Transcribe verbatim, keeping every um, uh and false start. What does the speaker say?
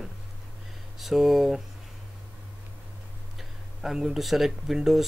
So I'm going to select Windows.